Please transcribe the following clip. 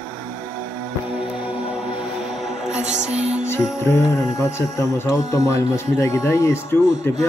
Citroën on katsetamas automaailmas midagi täiesti uut ja.